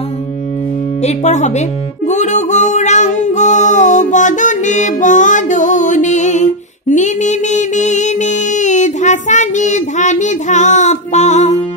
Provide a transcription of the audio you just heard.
এরপর হবে গুরু গৌরাঙ্গ বদনে বদনে নি নি নি নি নি ধাসানি ধানি ধাপা।